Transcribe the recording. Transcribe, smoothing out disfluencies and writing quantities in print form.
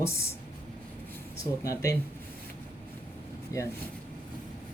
Suot natin. Yan.